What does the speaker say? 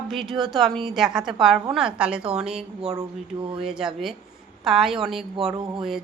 Video তো আমি দেখাতে পারবো না, তাহলে তো অনেক বড় ভিডিও হয়ে যাবে, তাই অনেক বড় হয়ে।